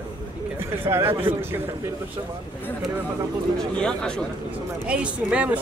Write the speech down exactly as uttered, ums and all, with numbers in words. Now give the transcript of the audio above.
Caralho. Ian, cachorro. É isso mesmo.